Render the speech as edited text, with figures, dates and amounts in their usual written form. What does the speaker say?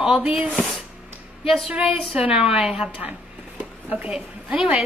All these yesterday, so now I have time. Okay, anyways.